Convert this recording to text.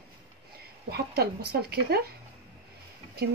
وحاطه البصل كده.